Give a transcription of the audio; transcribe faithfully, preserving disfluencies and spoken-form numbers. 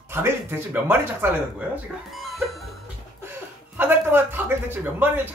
닭을 대체 몇 마리 작살내는 거예요 지금? 한 달 동안 닭을 대체 몇 마리를.